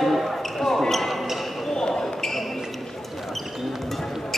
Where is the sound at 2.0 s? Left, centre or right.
Centre.